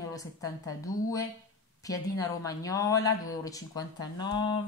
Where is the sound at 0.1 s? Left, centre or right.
Centre.